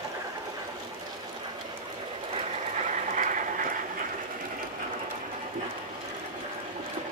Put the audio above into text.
(no speech)